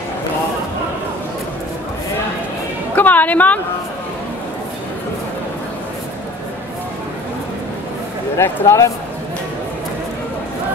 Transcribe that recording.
Kom aan, Iman. Je rechterarm.